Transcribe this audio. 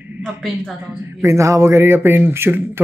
अब पेन ज़्यादा हो जाएगी। पेन, हाँ, वो कह रही है पेन शुरू।